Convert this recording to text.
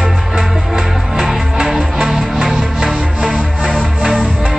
(no speech)